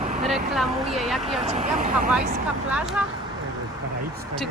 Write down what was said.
Reklamuje, jak ja ci mówiłam, hawajska plaża? Karaibska. Czy